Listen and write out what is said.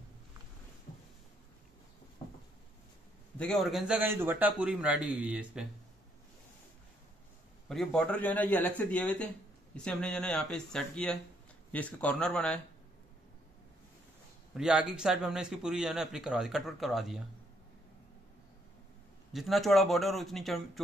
देखिए ऑर्गेन्जा का ये दुपट्टा पूरी एम्ब्रॉयडरी हुई है इस पर, और ये बॉर्डर जो है ना ये अलग से दिए हुए थे, इसे हमने जो है ना यहाँ पे सेट किया है, ये इसका कॉर्नर बनाया है, और ये आगे की साइड पे हमने इसकी पूरी जो है ना एप्लिक करवा दी, कटवर्क करवा दिया। जितना चौड़ा बॉर्डर हो उतनी।